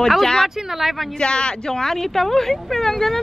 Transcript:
I was watching the live on YouTube. Ya, Joanny estaba, me dan ganas.